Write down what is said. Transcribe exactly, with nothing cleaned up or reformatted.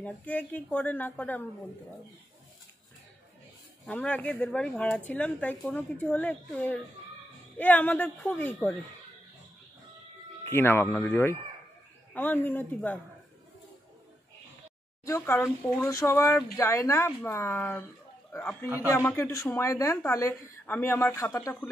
না কে কি করে না করে আমি বলতে পারবো না। আমরা আগে এদের বাড়ি ভাড়া ছিলাম, তাই কোনো কিছু হলে একটু এ- এ আমাদের খুবই করে। কি নাম আপনার দিদিভাই? আমার মিনতি বাগ। কারণ পৌরসভার যায় না। আপনি যদি আমাকে একটু সময় দেন তাহলে আমি আমার খাতাটা খুলে।